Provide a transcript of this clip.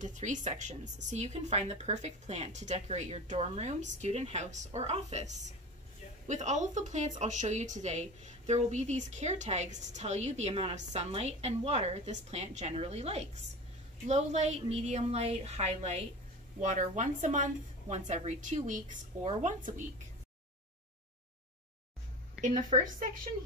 Into three sections so you can find the perfect plant to decorate your dorm room, student house, or office. With all of the plants I'll show you today, there will be these care tags to tell you the amount of sunlight and water this plant generally likes. Low light, medium light, high light, water once a month, once every 2 weeks, or once a week. In the first section